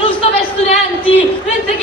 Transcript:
Giusto per studenti, mentre